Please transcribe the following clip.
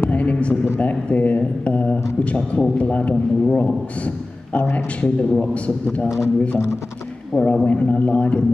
Paintings at the back there, which I call Blood on the Rocks, are actually the rocks of the Darling River, where I went and I lied in